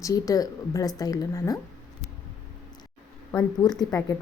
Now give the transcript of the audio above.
Cheat ಬಳಸ್ತಾ ಇಲ್ಲ ನಾನು. ಒಂದು ಪೂರ್ತಿ ಪ್ಯಾಕೆಟ್.